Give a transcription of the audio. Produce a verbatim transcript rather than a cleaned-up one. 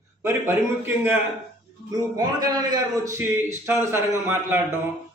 మరి పరిముఖ్యంగా నువ్వు పవన్ కళ్యాణ్ గారిని వచ్చి ఇష్టానుసారంగా మాట్లాడడం.